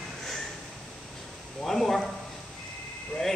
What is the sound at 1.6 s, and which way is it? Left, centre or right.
Speech, centre.